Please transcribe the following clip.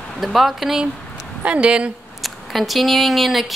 The balcony, and then continuing in a